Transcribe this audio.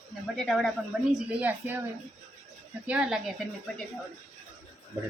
અને બટેટા વડા પણ બની જ ગયા છે હવે. તો કેવા લાગ્યા તમે બટેટા વડા?